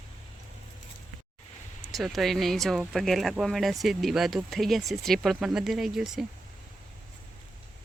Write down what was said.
જો તો એને જો પગે લાગવા મળ્યા છે, દીવા ધૂપ થઈ ગયા છે, શ્રીફળ પણ બધે રહી ગયું છે.